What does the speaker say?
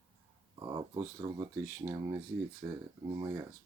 А посттравматичні амнезії — це не моя.